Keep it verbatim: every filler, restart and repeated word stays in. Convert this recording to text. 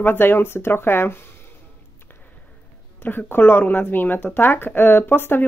Wprowadzający trochę, trochę koloru, nazwijmy to tak. Postawił.